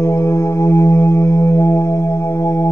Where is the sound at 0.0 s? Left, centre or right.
Left.